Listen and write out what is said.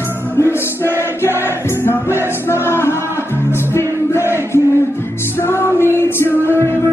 Mistaken, now where's my heart? It's been breaking. Stormy to the river.